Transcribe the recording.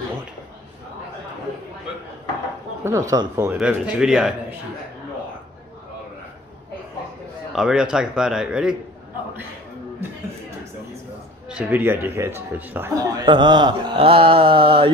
What? I'm not trying to pull me bourbon, it's a video. Oh, ready? I'll take a photo. Ready? It's a video, dickheads. It's like,